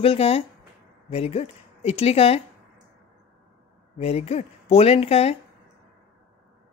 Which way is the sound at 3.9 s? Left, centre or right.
Left.